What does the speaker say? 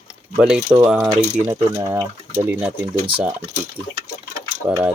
Bale ito, ready na to na dali natin dun sa Antique para.